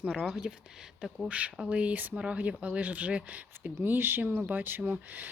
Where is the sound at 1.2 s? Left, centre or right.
Right.